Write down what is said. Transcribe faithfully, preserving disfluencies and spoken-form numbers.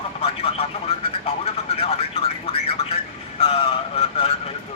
മാറ്റി. പക്ഷെ അന്ന് മുതൽ തന്നെ പൗരത്വത്തിന് അപേക്ഷ നൽകിക്കൊണ്ടിരിക്കുകയാണ്. പക്ഷേ ആ, ആ,